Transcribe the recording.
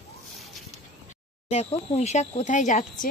দেখো পুঁই শাক কোথায় যাচ্ছে।